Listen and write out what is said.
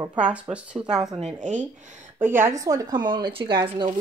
A prosperous 2008. But yeah, I just wanted to come on and let you guys know.